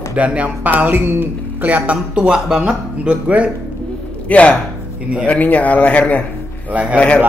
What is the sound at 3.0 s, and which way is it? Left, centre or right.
Speech, right.